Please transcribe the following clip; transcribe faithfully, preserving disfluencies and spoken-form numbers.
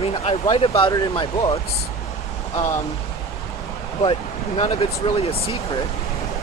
Mean, I write about it in my books, um, but none of it's really a secret.